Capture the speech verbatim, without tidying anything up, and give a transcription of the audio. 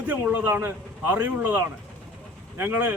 ബോധ്യമുള്ളതാണ്, അറിവുള്ളതാണ്. ഞങ്ങൾ.